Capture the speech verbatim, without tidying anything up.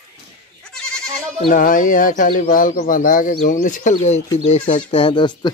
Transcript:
नहाई है, खाली बाल को बंधा के घूमने चल गई थी, देख सकते हैं दोस्तों।